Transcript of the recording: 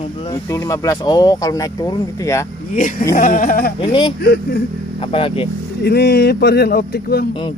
Itu 15. Oh, kalau naik turun gitu ya. Iya. Ini apa lagi? Ini varian optik, Bang.